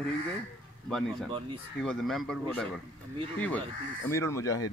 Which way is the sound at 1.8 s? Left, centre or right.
Centre.